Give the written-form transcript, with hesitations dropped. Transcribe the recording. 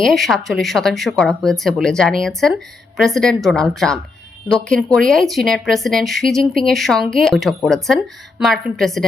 47% করা হয়েছে বলে জানিয়েছেন প্রেসিডেন্ট ডোনাল্ড ট্রাম্প। দক্ষিণ কোরিয়ায় চীনের প্রেসিডেন্ট শি জিনপিং এর সঙ্গে বৈঠক করেছেন মার্কিন প্রেসিডেন্ট।